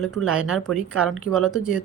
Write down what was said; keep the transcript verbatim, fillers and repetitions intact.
একটু লাইনার পরি, কারণ কি বলতো, যেহেতু।